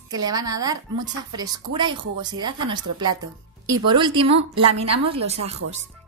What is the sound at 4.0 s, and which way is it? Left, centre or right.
Speech, centre.